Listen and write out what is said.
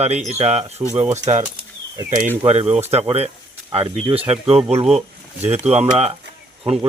এটা সুব্যবস্থার একটা ইনকোয়ারির ব্যবস্থা করে। আর বিডিও সাহেবকেও বলবো, যেহেতু আমরা ফোন করে।